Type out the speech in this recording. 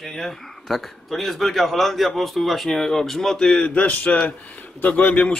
Nie? Tak? To nie jest Belgia, Holandia, po prostu właśnie o grzmoty, deszcze, to gołębie muszą.